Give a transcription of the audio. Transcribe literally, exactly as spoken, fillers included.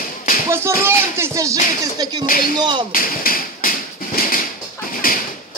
Посоромтеся жити з таким лайном!